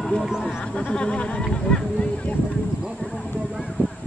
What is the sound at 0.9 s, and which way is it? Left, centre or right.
Speech, left.